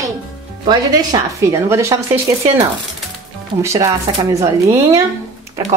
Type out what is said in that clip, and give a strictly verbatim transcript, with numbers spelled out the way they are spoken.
Pode deixar, filha. Não vou deixar você esquecer, não. Vamos tirar essa camisolinha pra